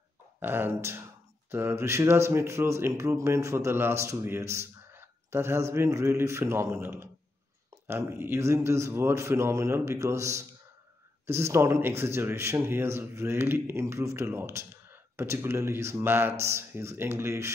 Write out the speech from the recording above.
And the Rishiraj Mitra's improvement for the last 2 years, that has been really phenomenal. I'm using this word phenomenal because this is not an exaggeration. He has really improved a lot, particularly his maths, his English.